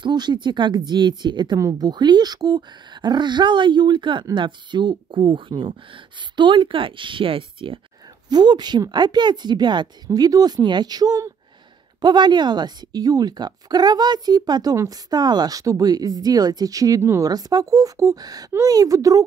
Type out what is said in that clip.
Слушайте, как дети этому бухлишку, ржала Юлька на всю кухню. Столько счастья. В общем, опять, ребят, видос ни о чем. Повалялась Юлька в кровати, потом встала, чтобы сделать очередную распаковку. Ну и вдруг